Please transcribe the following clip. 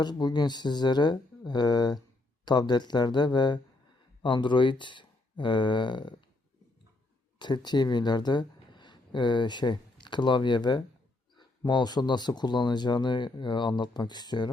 Bugün sizlere tabletlerde ve Android TV'lerde klavye ve mouse'u nasıl kullanacağını anlatmak istiyorum.